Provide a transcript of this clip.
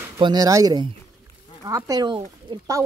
Poner aire. Ah, pero el pavo.